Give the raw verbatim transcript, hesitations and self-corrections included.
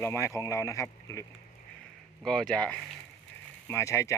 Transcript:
ลไม้ของเรานะครับหรือ ก็จะ มาใช้จ่าย